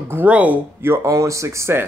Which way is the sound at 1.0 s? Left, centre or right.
Right.